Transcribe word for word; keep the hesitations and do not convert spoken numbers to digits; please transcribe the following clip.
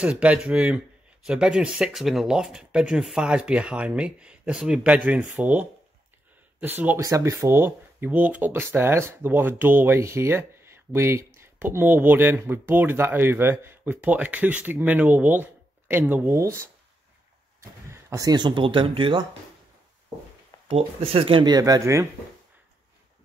This is bedroom, so bedroom six will be in the loft, bedroom five's behind me. This will be bedroom four. This is what we said before. You walked up the stairs, there was a doorway here. We put more wood in, we boarded that over. We've put acoustic mineral wool in the walls. I've seen some people don't do that. But this is gonna be a bedroom.